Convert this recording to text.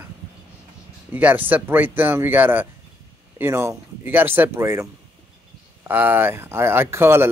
You got to separate them. You got to separate them. I cull a